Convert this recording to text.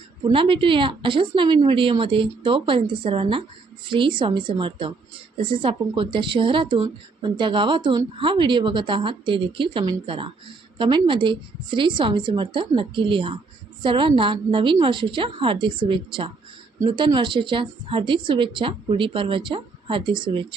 पुन्हा भेटूया अशाच नवीन व्हिडिओमध्ये. तोपर्यंत सर्वांना श्री स्वामी समर्थ. तसेच आपण कोणत्या शहरातून, कोणत्या गावातून हा व्हिडिओ बघत आहात ते देखील कमेंट करा. कमेंटमध्ये श्री स्वामी समर्थ नक्की लिहा. सर्वांना नवीन वर्षाच्या हार्दिक शुभेच्छा, नूतन वर्षाच्या हार्दिक शुभेच्छा, गुढीपाडव्याच्या हार्दिक शुभेच्छा.